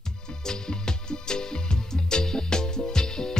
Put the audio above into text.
(no speech)